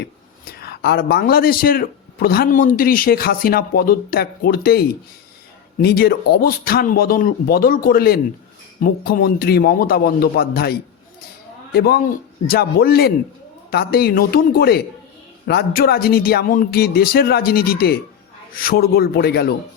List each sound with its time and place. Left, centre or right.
0.0 s speech: left